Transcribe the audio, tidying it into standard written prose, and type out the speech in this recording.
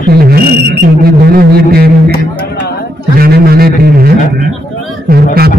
है क्योंकि दोनों ही टीम जाने माने टीम है और काफी।